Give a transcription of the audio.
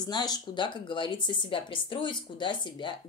Знаешь, куда, как говорится, себя пристроить, куда себя